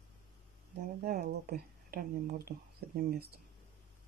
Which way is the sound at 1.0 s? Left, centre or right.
Right.